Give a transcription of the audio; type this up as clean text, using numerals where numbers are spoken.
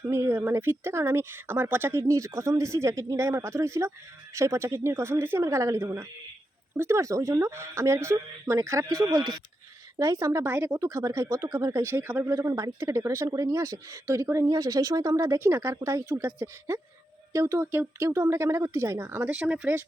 মানে ফিরতে, কারণ আমি আমার পচা কিডনির কসম দিছি, যে কিডনিটাই আমার পাথর হয়েছিল সেই পচা কিডনির কসম দিছি, আমার গালাগালি দেবো না, বুঝতে পারছো? ওই জন্য আমি আর কিছু মানে খারাপ কিছু বলতেছি। গাইস, আমরা বাইরে কত খাবার খাই, কত খাবার খাই, সেই খাবারগুলো যখন বাড়ির থেকে ডেকোরেশন করে নিয়ে আসে, তৈরি করে নিয়ে আসে, সেই সময় তো আমরা দেখি না কার কোথায় চুলকাচ্ছে। হ্যাঁ, কেউ তো আমরা ক্যামেরা করতে যাই না, আমাদের সামনে ফ্রেশ।